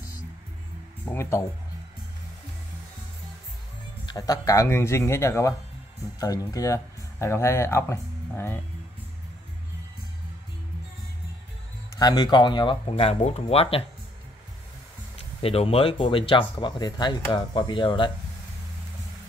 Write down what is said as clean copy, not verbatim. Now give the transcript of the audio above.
Bốn cái tụ. Đấy, tất cả nguyên zin hết nha các bác. Từ những cái này các thấy ốc này. Đấy. 20 con nha bác, 1400W nha. Về độ mới của bên trong các bác có thể thấy được qua video rồi đấy.